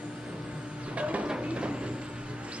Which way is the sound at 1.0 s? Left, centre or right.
Right.